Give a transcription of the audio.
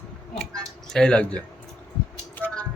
সেই লাগছে।